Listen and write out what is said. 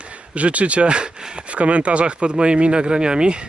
życzycie w komentarzach pod moimi nagraniami.